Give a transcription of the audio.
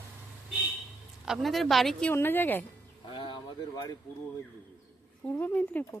আপনাদের বাড়ি কি অন্য জায়গায়? হ্যাঁ, আমাদের বাড়ি পূর্ব মেদিনীপুর। পূর্ব মেদিনীপুর।